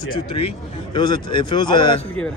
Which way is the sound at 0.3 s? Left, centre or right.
Left.